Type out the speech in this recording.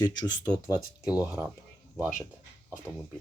1120 кг важить автомобіль.